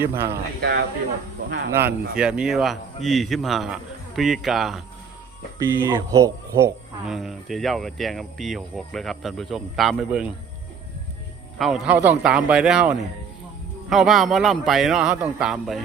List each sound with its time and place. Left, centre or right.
0.0 s speech: centre
0.3 s speech: right
1.7 s speech: centre
7.1 s speech: centre
11.5 s speech: centre